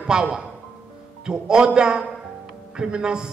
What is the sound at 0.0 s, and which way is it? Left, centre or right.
A man's voice, centre.